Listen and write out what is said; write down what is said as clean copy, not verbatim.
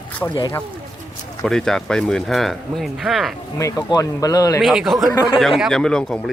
ต้นใหญ่ครับ บริจาคไป15,000 15,000 เมกกลเบลเลอร์เลยครับ มีเขาขึ้นบน ยังไม่รวมของบริ